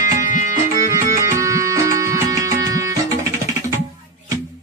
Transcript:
(no speech)